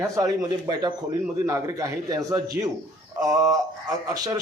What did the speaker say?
ह्या चाळीमध्ये बैठक खोलींमध्ये नागरिक आहे, त्यांचा जीव अक्षरशः.